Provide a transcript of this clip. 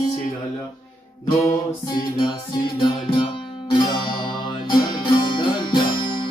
Si la la, do, si la, si la la, la, la, la, la, la.